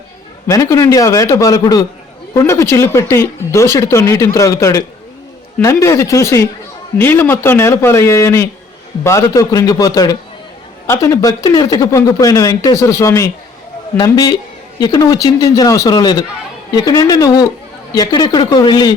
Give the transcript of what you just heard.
వెనక నుండి ఆ వేట బాలకుడు కుండకు చిల్లు పెట్టి దోషిడితో నీటిని త్రాగుతాడు. నంబి అది చూసి నీళ్లు మొత్తం నేలపాలయ్యాయని బాధతో కృంగిపోతాడు. అతని భక్తి నిరతకు పొంగిపోయిన వెంకటేశ్వర స్వామి, నంబి, ఇక నువ్వు చింతించిన అవసరం లేదు. ఇక నుండి నువ్వు ఎక్కడెక్కడికో వెళ్ళి